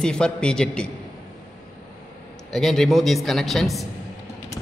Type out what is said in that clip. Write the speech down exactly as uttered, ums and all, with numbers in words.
C for P J T. Again remove these connections.